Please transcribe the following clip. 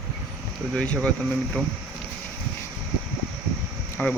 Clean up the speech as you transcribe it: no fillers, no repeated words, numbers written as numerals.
તો જોઈ શકો તમે મિત્રો. હવે.